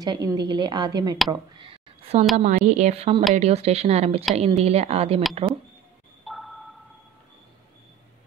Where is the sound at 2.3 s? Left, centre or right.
Right.